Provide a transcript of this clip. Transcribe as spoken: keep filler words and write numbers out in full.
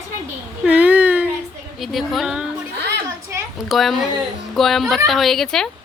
এই দেখুন, গয়াম গয়াম ভর্তা হয়ে গেছে।